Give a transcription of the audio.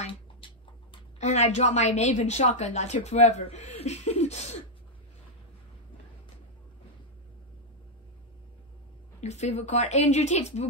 And I dropped my Maven shotgun that took forever. Your favorite card? Andrew Tate's.